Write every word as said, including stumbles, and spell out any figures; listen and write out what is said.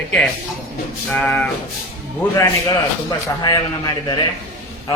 ಅದಕ್ಕೆ ಆ, ಭೂದಾನಿಗಳು ತುಂಬಾ ಸಹಾಯವನ್ನು ಮಾಡಿದ್ದಾರೆ.